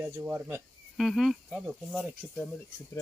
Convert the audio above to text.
İhtiyacı var mı? Hı hı. Tabii bunların küpre.